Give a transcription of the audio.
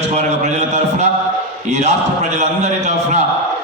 నియోజకవర్గ ప్రజల తరఫున, ఈ రాష్ట్ర ప్రజలందరి తరఫున.